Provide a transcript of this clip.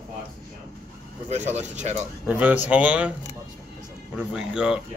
Reverse holo to Chatot. Reverse holo. What have we got?